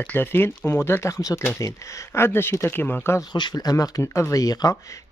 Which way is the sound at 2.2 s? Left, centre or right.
Left.